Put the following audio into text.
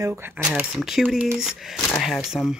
Milk. I have some cuties. I have some